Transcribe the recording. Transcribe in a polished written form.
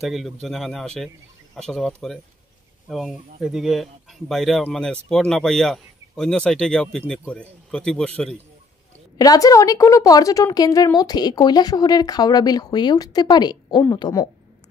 থেকে লোকজন এখানে আসে, আসা যাওয়াত করে এবং এদিকে বাইরে মানে স্পট না পাইয়া অন্য সাইডে গিয়েও পিকনিক করে প্রতি বছরই। রাজ্যের অনেকগুলো পর্যটন কেন্দ্রের মধ্যে কৈলাসহরের খাওড়াবিল হয়ে উঠতে পারে অন্যতম।